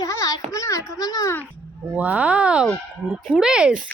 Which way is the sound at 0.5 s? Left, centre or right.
Left.